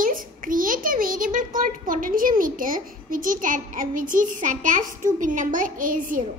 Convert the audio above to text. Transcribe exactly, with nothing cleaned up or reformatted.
Means create a variable called potentiometer which is, at, uh, which is attached to pin number A zero.